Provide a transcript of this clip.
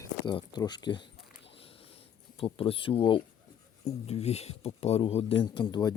Так, трошки попрацював дві по пару годин, там 2.